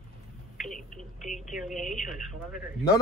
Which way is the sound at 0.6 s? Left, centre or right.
Centre.